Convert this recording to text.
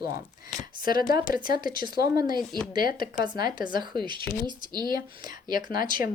Середа, 30 число, в мене йде така, знаєте, захищеність і як наче.